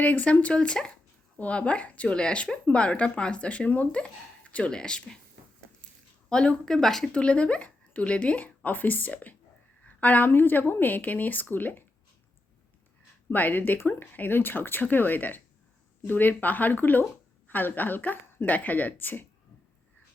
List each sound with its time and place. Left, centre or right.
0.0 s speech: centre
6.2 s a woman's voice: centre
13.3 s a woman's voice: left